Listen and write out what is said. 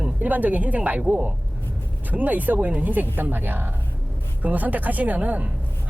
일반적인 흰색 말고 존나 있어 보이는 흰색 있단 말이야. 그거 선택하시면은.